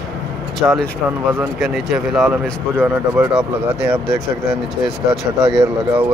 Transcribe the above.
40 ton वज़न के नीचे फ़िलहाल हम इसको जो है ना डबल टॉप लगाते हैं। आप देख सकते हैं नीचे इसका छठा गियर लगा हुआ।